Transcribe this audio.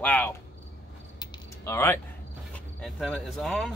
Wow. All right, antenna is on.